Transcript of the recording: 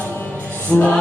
Слава.